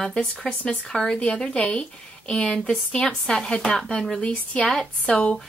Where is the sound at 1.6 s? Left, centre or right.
Left.